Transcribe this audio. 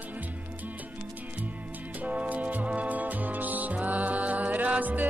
Käraste.